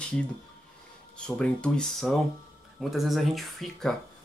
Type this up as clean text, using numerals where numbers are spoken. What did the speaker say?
Sobre a intuição. Muitas vezes a gente fica